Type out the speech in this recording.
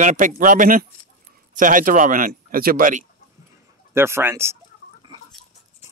Gonna pick Robin Hood? Say hi to Robin Hood. That's your buddy. They're friends.